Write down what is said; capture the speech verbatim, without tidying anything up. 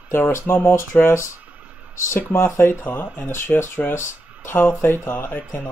There is normal stress sigma theta and shear stress tau theta acting.